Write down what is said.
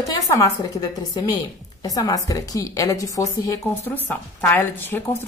Eu tenho essa máscara aqui da TRESemmé. Essa máscara aqui, ela é de força e reconstrução, tá? Ela é de reconstrução.